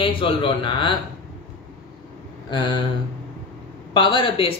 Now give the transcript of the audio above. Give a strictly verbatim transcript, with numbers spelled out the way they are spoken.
ஏன் சொல்கிறோன்னா, பவரை பேஸ்.